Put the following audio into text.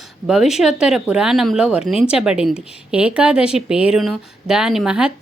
భవిష్యోత్తర పురాణంలో వర్ణించబడింది. ఏకాదశి పేరును దాని మహత్యాన్ని.